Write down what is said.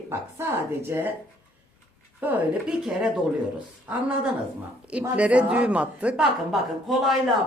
Bak sadece böyle bir kere doluyoruz. Anladınız mı? İplere düğüm attık. Bakın bakın kolaylığa.